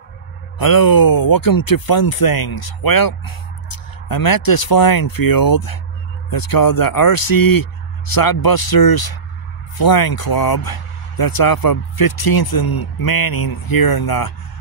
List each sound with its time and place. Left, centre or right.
0.6 s speech: left